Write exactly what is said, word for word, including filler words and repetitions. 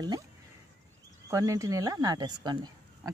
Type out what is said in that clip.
కొన్నింటిని ఇలా నాటేసుకోండి.